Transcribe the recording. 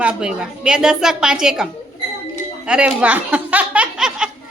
વાહ ભાઈ વાહ. બે દશક, પાંચ એકમ. અરે વાહ.